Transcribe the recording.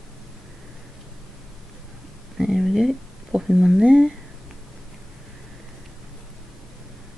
There we go, pop him on there.